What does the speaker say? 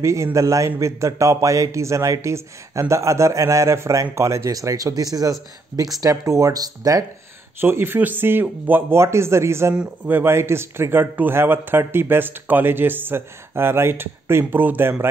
Be in the line with the top IITs and ITs and the other NIRF ranked colleges, right? So this is a big step towards that. So if you see what is the reason why it is triggered to have a 30 best colleges, right, to improve them, right?